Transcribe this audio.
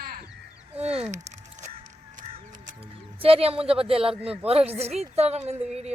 ம் சரி, என் மூஞ்ச பற்றி எல்லாருக்குமே போர் அடிச்சிருக்கு. இத்தனை நம்ம இந்த வீடியோ.